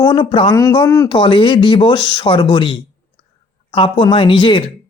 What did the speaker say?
প্রাঙ্গণ তলে দিবস সর্বরী। আপন মানে নিজের।